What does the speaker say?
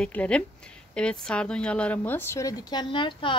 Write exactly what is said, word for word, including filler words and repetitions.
Beklerim. Evet, sardunyalarımız şöyle dikenler.